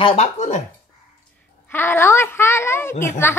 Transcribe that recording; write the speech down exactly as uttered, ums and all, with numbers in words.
Hai bắp có này. Hai lối, hai lối kịp.